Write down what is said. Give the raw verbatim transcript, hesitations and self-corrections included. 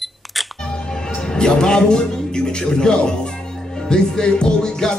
Y'all vibing with me? You been tripping Let's go. They say all we got.